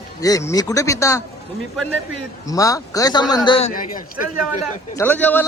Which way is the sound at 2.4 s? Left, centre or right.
Centre.